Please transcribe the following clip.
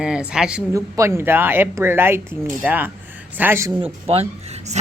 46번입니다. 애플라이트입니다. 46번.